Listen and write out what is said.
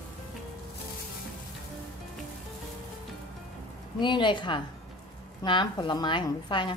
นี่เลยค่ะ น้ำผลไม้ของพี่ฝ้ายนะ